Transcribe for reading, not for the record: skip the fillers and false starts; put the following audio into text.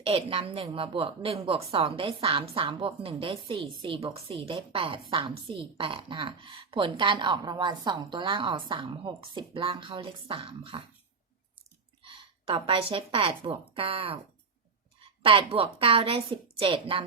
11นำ1มาบวก1บวก2ได้3 3บวก1ได้4 4บวก4ได้8 3 4 8นะคะ ผลการออกรางวัล2ตัวล่างออก3 6 10ล่างเข้าเลข3ค่ะ ต่อไปใช้8บวก9 8บวก9ได้17นำ